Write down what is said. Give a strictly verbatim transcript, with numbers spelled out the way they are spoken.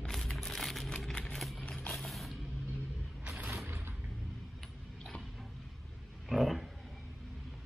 Ja.